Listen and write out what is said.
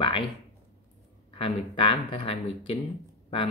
28 tới 29.